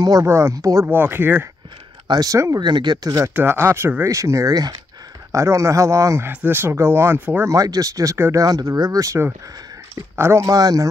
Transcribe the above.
More boardwalk here. I assume we're going to get to that observation area. I don't know how long this will go on for. It might just go down to the river, so I don't mind.